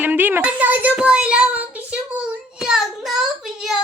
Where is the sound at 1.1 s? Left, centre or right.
Centre.